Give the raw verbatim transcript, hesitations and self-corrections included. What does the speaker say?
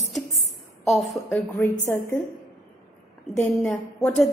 Of a great circle. Then uh, what are